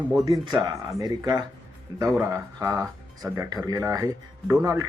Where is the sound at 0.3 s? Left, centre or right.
Centre.